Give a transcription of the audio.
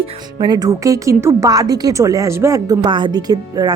মানে ঢুকেই কিন্তু বাঁ দিকে চলে আসবে, একদম বাঁ দিকে।